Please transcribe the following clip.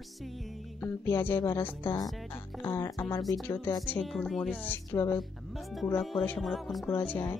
পেঁয়াজের বেরেস্তা। আর আমার ভিডিওতে আছে গোলমরিচ কীভাবে গুঁড়া করে সংরক্ষণ করা যায়।